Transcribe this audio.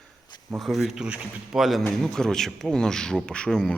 Маховик трошки підпалений. Ну, короче, повна жопа, що я можу.